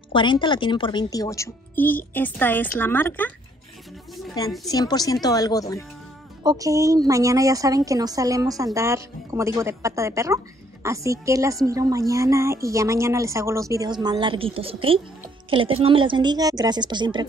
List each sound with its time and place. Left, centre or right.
0.1 s a woman's voice: centre
4.6 s a woman's voice: centre
6.4 s a woman's voice: centre